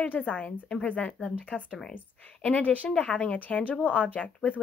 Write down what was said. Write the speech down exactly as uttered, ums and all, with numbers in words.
Designs and present them to customers, in addition to having a tangible object with